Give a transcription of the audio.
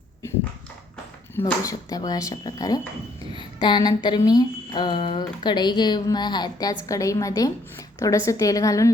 बघू शकता बघा अशा प्रकारे. त्यानंतर मी कढई त्याच कढईमध्ये थोडंसं तेल घालून.